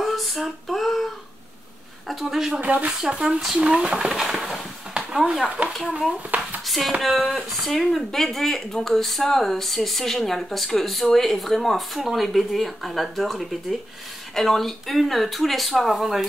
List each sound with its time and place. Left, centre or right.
0.0 s a sound: centre
2.0 s speech: centre
2.6 s speech: right
3.0 s speech: centre
4.2 s speech: centre
6.6 s a sound: centre
7.0 s speech: centre